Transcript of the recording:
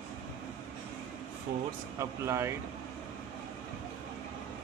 Force applied.